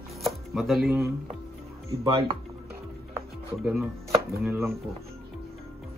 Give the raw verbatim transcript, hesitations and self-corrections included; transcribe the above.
Madaling i-bite. Pag ano, ganyan lang po.